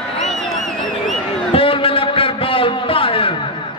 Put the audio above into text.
पोल में लगकर बॉल बाहर।